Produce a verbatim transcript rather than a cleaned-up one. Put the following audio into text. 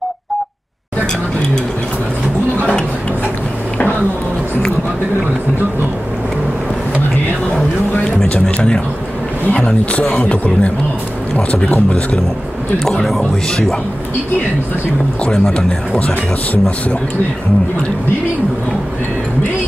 かなというこのかでございます。まあ、あの季節が変わってくればですね、ちょっと、まあ、部屋の模様替えめちゃめちゃね、鼻にツーンとくるね、わさび昆布ですけども、これは美味しいわ。これまたね、お酒が進みますよ。うん。今ね、リビングの、えー、メイン。